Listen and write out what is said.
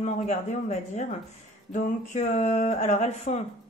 Regardez, on va dire. Donc, alors elles font.